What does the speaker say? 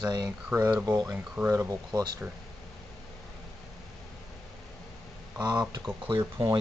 A incredible, incredible cluster. Optical clear point.